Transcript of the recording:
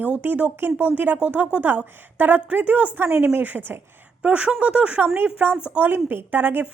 অতি দক্ষিণপন্থীরা কোথাও কোথাও তারা তৃতীয় স্থানে নেমে এসেছে। প্রসঙ্গত, সামনেই ফ্রান্স অলিম্পিক, তার আগে।